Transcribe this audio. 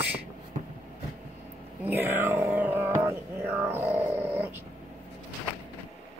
No.